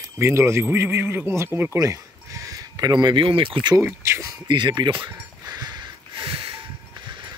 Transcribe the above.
Viéndola digo, mira, mira, mira cómo se come el conejo. Pero me vio, me escuchó y se piró.